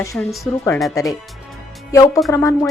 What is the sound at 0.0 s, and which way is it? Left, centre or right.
Speech, centre.